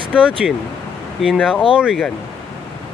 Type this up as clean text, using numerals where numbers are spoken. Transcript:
Sturgeon in Oregon.